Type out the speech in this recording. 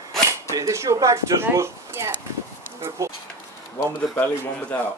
Is this your bag, just was? Yeah. One with a belly, one without.